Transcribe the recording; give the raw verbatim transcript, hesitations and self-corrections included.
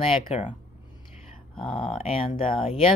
Necker. Uh, and uh, yes.